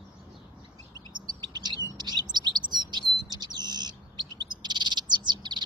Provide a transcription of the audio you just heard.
(no speech)